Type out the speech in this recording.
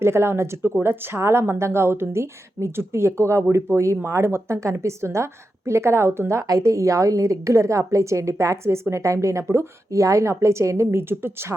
పిలకలా ఉన్న జుట్టు కూడా చాలా మందంగా అవుతుంది. మీ జుట్టు ఎక్కువగా ఊడిపోయి మాడు మొత్తం కనిపిస్తుందా, పిలకలా అవుతుందా? అయితే ఈ ఆయిల్ని రెగ్యులర్గా అప్లై చేయండి. ప్యాక్స్ వేసుకునే టైం లేనప్పుడు ఈ ఆయిల్ని అప్లై చేయండి. మీ జుట్టు చాలా